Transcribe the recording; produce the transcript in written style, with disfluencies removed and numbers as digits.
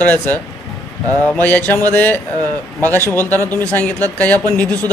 पुतळ्याचं. मग याच्यामध्ये मगाशी बोलताना तुम्ही सांगितलं काही आपण निधीसुद्धा.